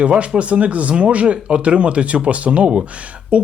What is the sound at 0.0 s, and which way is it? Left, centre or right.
Speech, right.